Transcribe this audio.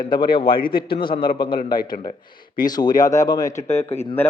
എന്താ പറയുക, വഴിതെറ്റുന്ന സന്ദർഭങ്ങൾ ഉണ്ടായിട്ടുണ്ട്. ഈ സൂര്യാതാപമേറ്റിട്ട് ഇന്നലെ.